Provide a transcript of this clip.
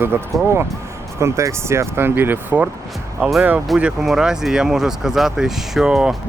Додатково в контексті автомобілів Ford. Але в будь-якому разі я можу сказати, що